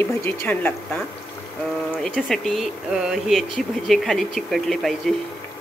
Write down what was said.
भजी छान लागतात. याच्यासाठी ही याची भजे खाली चिकटले पाहिजे.